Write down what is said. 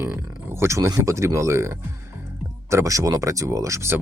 Хоч воно й не потрібно, але треба, щоб воно працювало, щоб все.